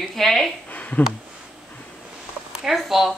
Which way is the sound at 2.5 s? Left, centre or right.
Centre.